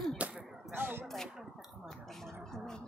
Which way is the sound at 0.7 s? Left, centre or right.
Right.